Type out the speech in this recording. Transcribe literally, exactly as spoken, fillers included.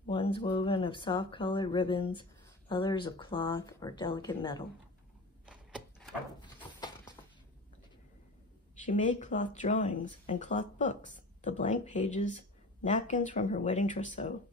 Ones woven of soft-colored ribbons, others of cloth or delicate metal. She made cloth drawings and cloth books, the blank pages, napkins from her wedding trousseau.